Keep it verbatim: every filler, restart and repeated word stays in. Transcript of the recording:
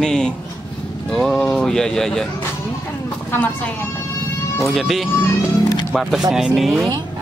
Nih. Oh iya iya iya. Ini kan kamar saya yang tadi. Oh, jadi batasnya Batas ini. Ini.